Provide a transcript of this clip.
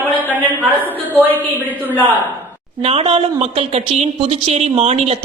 கண்ணன் அரசுக்கு கோரிக்கை விடுத்துள்ளார். நாடாளும் மக்கள் கட்சியின் புதுச்சேரி மாநில.